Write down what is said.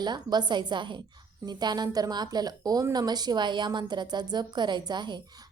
बसायचं आहे आणि त्यानंतर मग आपल्याला ओम नमः शिवाय या मंत्राचा जप करायचा आहे.